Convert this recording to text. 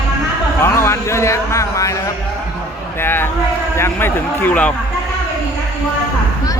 ของรางวัลเยอะแยะมากมายนะครับ แต่ยังไม่ถึงคิวเรา ด้านหน้าเวทีด้านนี้ว่างค่ะ.